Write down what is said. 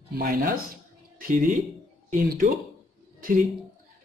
Minus 3 into 3।